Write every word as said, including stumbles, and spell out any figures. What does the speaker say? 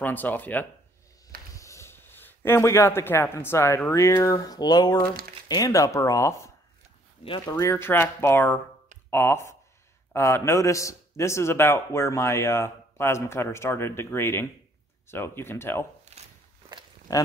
Fronts off yet. And we got the captain side rear, lower, and upper off. You got the rear track bar off. Uh, notice this is about where my uh, plasma cutter started degrading, so you can tell. And